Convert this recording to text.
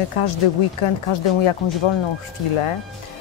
Każdy weekend, każdą jakąś wolną chwilę.